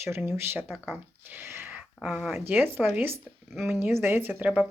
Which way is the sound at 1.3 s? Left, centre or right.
Right.